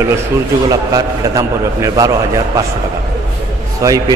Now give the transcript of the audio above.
হলো সূর্য গোলাপ কাঠ, এটা দাম পড়বে আপনার 12,500 টাকা। 6 ফিট।